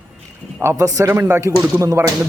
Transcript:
അവസരമുണ്ടാക്കി കൊടുക്കുമെന്ന് പറയുന്ന.